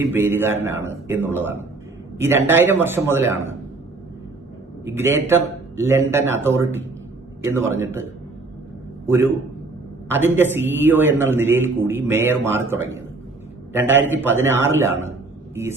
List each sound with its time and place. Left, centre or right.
0.0 s a man's voice: centre
4.9 s speech: centre
9.0 s speech: centre